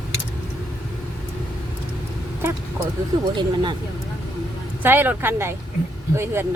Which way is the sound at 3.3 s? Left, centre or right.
Centre.